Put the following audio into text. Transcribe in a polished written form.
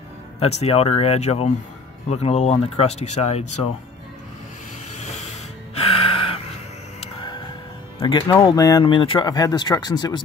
That's the outer edge of them, looking a little on the crusty side, so they're getting old, man. I mean, the truck, I've had this truck since it was